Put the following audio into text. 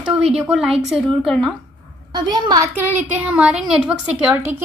तो वीडियो को लाइक ज़रूर करना। अभी हम बात कर लेते हैं हमारे नेटवर्क सिक्योरिटी के।